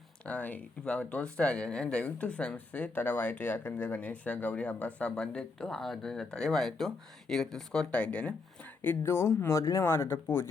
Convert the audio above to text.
ಇವಾಗ ತೋರಿಸ್ತಾ ಇದ್ದೇನೆ. ದಯವಿಟ್ಟು ಕ್ಷಮಿಸಿ, ತಡವಾಯಿತು. ಯಾಕಂದರೆ ಗಣೇಶ ಗೌರಿ ಹಬ್ಬ ಸಹ ಬಂದಿತ್ತು, ಆದ್ದರಿಂದ ತಡವಾಯಿತು. ಈಗ ತಿಳಿಸ್ಕೊಡ್ತಾ ಇದ್ದೇನೆ. ಇದು ಮೊದಲನೇ ವಾರದ ಪೂಜೆ.